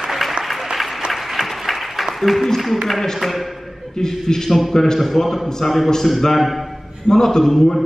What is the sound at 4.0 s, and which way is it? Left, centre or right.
Speech, centre.